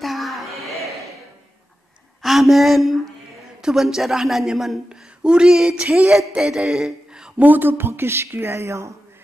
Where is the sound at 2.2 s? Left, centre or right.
Centre.